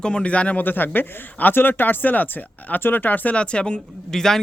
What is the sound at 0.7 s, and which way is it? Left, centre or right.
Speech, left.